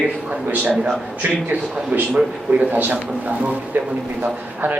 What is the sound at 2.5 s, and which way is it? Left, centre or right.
A man's voice, right.